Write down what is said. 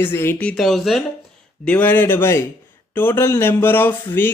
Is 80,000 divided by total number of weeks.